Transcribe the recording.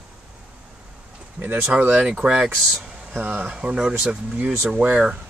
I mean, there's hardly any cracks or notice of abuse or wear.